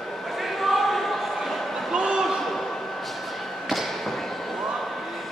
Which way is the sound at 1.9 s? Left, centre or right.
Right.